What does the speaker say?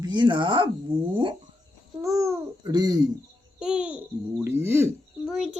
B না, বু। রি। বুড়ি।